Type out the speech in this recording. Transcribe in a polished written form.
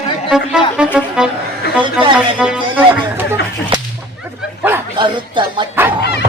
கருத்த மச்சான்.